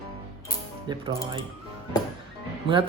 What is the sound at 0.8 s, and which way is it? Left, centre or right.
Speech, centre.